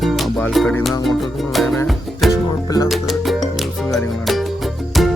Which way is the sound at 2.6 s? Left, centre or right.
Centre.